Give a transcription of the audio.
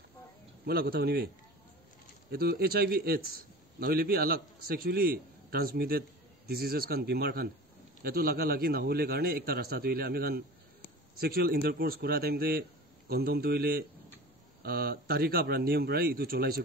Moi la kotha hunibi. Etu HIV AIDS nahoile bi alag sexually transmitted diseases khan, bimar khan, etu laga lagi nahole karne ekta rasta tu hoile ami khan sexual intercourse kura time te condom tu hoile tarika pra, niyam pra etu cholaise.